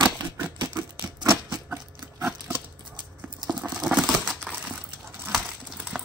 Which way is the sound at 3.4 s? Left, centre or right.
Centre.